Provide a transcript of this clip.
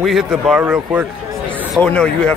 We hit the bar real quick. Oh no, you have.